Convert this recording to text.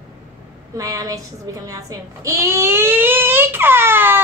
My animations will be coming out soon. Eeka!